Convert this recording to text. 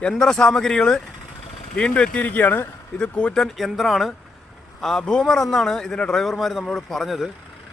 യന്ത്രസാമഗ്രികൾ വീണ്ടും എത്തിയിരിക്കുകയാണ്. ഇത് കൂറ്റൻ യന്ത്രമാണ്. ബൂമർ എന്നാണ് ഇതിന്റെ ഡ്രൈവർമാർ നമ്മളോട് പറഞ്ഞത്.